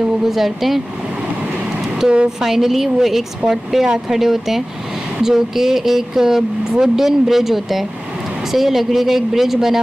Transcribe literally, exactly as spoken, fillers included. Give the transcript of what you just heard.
वो गुज़रते हैं। तो फाइनली वो एक स्पॉट पे आ खड़े होते हैं जो कि एक वुडन ब्रिज होता है, सही है, लकड़ी का एक ब्रिज बना।